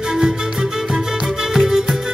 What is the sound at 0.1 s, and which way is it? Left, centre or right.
Music, centre.